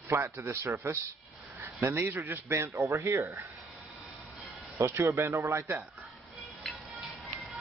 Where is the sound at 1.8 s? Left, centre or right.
Right.